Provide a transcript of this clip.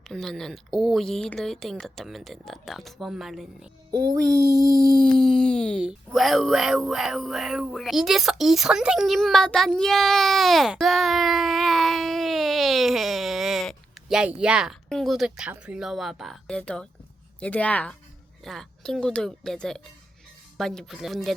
오늘은 오이를 땡겼다면 된다. 두 번 말했네. 오이. 왜왜왜왜. 이제 이 선생님 마다냐. 야야, 친구들 다 불러와봐. 그래도 얘들아, 야, 친구들 얘들 많이 불러. 문제.